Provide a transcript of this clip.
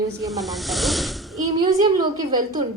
Museum అని అంటారు. ఈ మ్యూజియంలోకి వెళ్తుంటే.